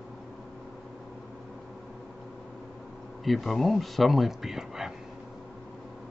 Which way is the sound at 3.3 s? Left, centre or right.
Centre.